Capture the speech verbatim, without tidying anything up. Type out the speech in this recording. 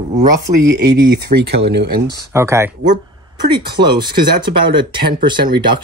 Roughly eighty-three kilonewtons. Okay. We're pretty close because that's about a ten percent reduction.